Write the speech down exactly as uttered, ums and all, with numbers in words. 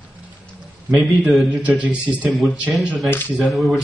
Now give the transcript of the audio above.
Maybe the new judging system will change the next season. We will.